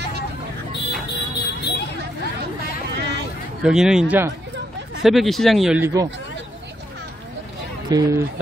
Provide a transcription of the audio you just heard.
여기는 이제 새벽에 시장이 열리고.